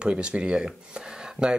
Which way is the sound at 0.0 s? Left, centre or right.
Centre.